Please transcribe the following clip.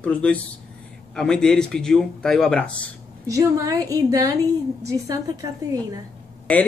Para os dois, a mãe deles pediu, tá aí o abraço. Gilmar e Dani, de Santa Catarina.